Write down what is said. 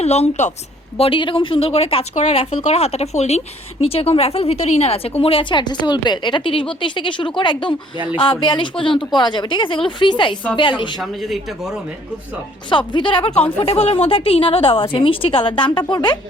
Long tops, body যেরকম সুন্দর করে কাজ করা, র্যাফেল করা, হাতাটা ফোল্ডিং, নিচে এরকম র্যাফেল, ভিতরে ইনার আছে, কোমরে আছে অ্যাডজাস্টেবল বেল্ট। এটা 30-32 থেকে শুরু করে একদম 42 পর্যন্ত পরা যাবে, ঠিক আছে? এগুলো ফ্রি সাইজ, 42। সামনে যদি একটা গরমে খুব সফট। সব ভিতরে আবার কমফোর্টেবলের মধ্যে একটা ইনারও দেওয়া আছে, মিষ্টি কালার। দামটা পড়বে?